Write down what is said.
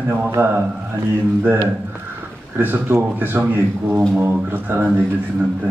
영화가 아닌데 그래서 또 개성이 있고 뭐 그렇다는 얘기를 듣는데.